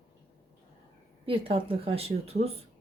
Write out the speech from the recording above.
1 tatlı kaşığı tuz.